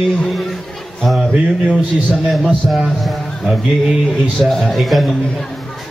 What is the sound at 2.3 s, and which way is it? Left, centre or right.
A man's voice, centre.